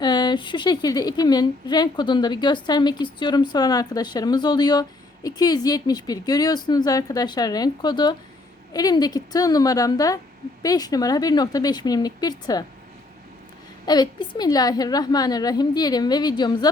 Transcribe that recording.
Şu şekilde ipimin renk kodunu da bir göstermek istiyorum. Soran arkadaşlarımız oluyor. 271 görüyorsunuz arkadaşlar renk kodu. Elimdeki tığ numaram da 5 numara 1.5 milimlik bir tığ. Evet, Bismillahirrahmanirrahim diyelim ve videomuza